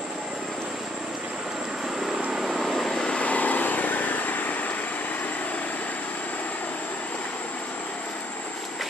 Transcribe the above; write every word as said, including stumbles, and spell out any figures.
(no speech)